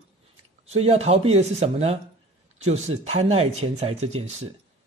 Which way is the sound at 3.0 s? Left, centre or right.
Right.